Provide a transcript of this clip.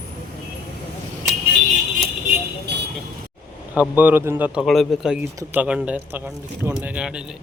ಹಬ್ಬ ಇರೋದ್ರಿಂದ ತಗೊಳ್ಳಬೇಕಾಗಿತ್ತು, ತಗೊಂಡೆ, ತಗೊಂಡು ಇಟ್ಕೊಂಡೆ ಗಾಡೀಲಿ.